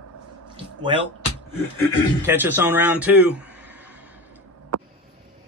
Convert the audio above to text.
Well, catch us on round two.